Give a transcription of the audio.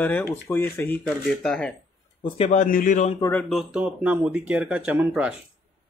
है उसको ये सही कर देता है। उसके बाद newly launch product दोस्तों अपना मोदी केयर का च्यवनप्राश।